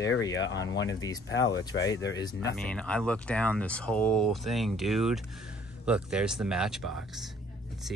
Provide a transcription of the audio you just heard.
Area on one of these pallets, right? There is nothing. I mean, I look down this whole thing, dude. Look, there's the Matchbox.